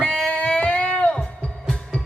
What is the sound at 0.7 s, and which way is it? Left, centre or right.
Music, left.